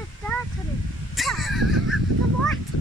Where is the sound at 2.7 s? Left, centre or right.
Left.